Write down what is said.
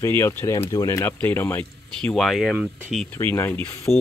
Video today, I'm doing an update on my TYM T394.